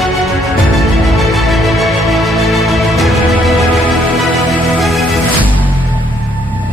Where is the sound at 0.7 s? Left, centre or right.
Centre.